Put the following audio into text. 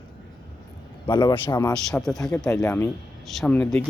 ভালোবাসা আমার সাথে থাকে, তাইলে আমি সামনের দিকে।